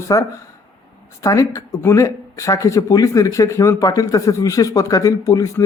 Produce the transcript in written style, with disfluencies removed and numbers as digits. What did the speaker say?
स्थानिक गुन्हे शाखेचे पोलीस निरीक्षक हेमंत पाटील तसेच विशेष पथकातील पोलीस.